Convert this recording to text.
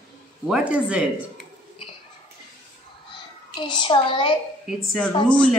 What is it? It's a ruler.